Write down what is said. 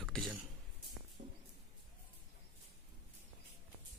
भक्तजन।